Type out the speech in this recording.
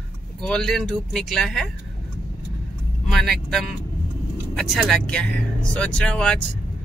Golden धूप निकला है, मन एकदम अच्छा लग गया है। सोच रहा हूँ आज।